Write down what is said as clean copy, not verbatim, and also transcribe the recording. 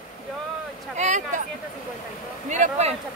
Yo, Chapina 152. Mira pues.